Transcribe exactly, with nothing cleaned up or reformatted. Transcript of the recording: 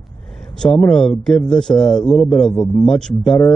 So I'm gonna give this a little bit of a much better